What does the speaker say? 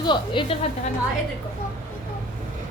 이거 애들한테 하나. 아, 애들 거.